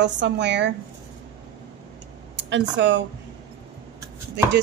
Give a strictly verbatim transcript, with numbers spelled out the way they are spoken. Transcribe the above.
Somewhere. And so they just